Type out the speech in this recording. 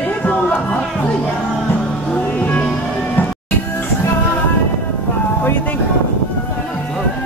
What do you think?